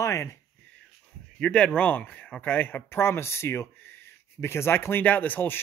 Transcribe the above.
Lying, you're dead wrong, okay? I promise you, because I cleaned out this whole